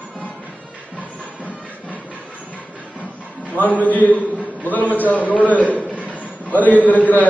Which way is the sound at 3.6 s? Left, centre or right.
Left.